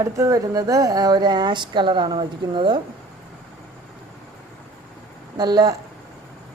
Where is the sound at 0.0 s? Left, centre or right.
Right.